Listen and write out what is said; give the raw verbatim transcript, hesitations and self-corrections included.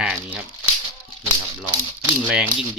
อ่านี่ครับ นี่ครับลองยิ่งแรงยิ่ง